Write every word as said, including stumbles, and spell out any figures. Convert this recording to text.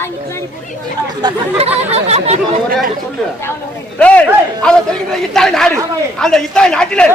ஒரே அடி சொல்லு. டேய், அதை தெரிகின்ற இத்தாலி நாடு. அந்த இத்தாலி நாட்டிலே.